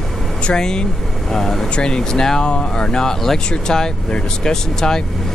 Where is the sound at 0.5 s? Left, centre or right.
Centre.